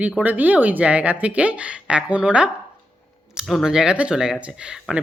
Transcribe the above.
করে দিয়ে ওই জায়গা থেকে এখন ওরা অন্য জায়গাতে চলে গেছে। মানে।